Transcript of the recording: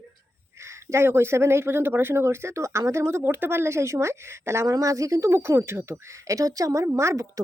যাই হোক, ওই 7-8 পর্যন্ত পড়াশোনা করছে। তো আমাদের মতো পড়তে পারলে সেই সময় তাহলে আমার মা আজকে কিন্তু মুখ্যমন্ত্রী হতো। এটা হচ্ছে আমার মার বক্তব্য।